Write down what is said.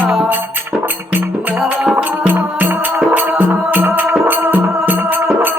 నాదా.